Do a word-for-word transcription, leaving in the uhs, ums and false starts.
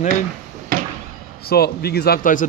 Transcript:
Schnell. So, wie gesagt, da ist er.